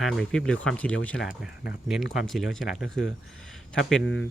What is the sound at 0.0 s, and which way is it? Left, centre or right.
Speech, centre.